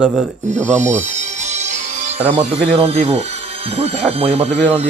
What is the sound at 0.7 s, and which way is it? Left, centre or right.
Speech, right.